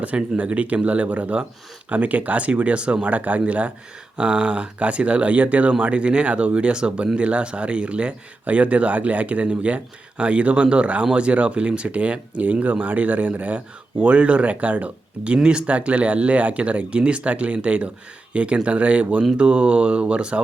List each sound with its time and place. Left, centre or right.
0.3 s speech: right